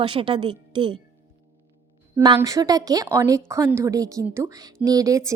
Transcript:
কষাটা দেখতে। মাংসটাকে অনেকক্ষণ ধরেই কিন্তু নেড়ে।